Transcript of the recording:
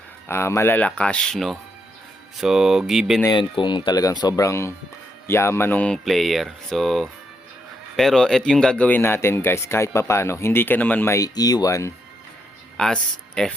Malalakas, no? So, given na yun kung talagang sobrang yaman ng player. So, pero yung gagawin natin, guys, kahit papano, hindi ka naman maiiwan as.